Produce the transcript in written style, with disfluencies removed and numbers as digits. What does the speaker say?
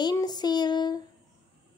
Pencil.